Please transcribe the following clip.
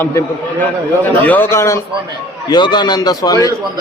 Temple Yogananda Swamy.